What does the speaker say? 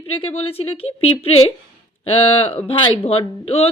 পিঁপড়েকে বলেছিল কি, পিঁপড়ে ভাই বড্ড।